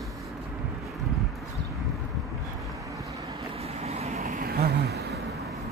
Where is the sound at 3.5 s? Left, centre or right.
Right.